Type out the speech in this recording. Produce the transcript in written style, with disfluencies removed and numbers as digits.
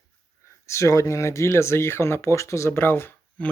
Сьогодні неділя, заїхав на пошту, забрав.